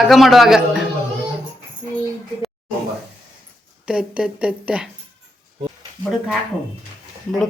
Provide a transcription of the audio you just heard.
ಹಗ್ಗ ಮಾಡುವಾಗ. ತೆ ತೆ ತೆ ತೆ. ಬುಡಕ್ಕೆ ಹಾಕು. ಬುಡಕ್.